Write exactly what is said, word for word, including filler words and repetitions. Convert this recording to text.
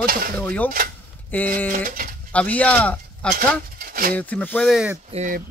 Ocho, creo yo, eh, había acá, eh, si me puede eh,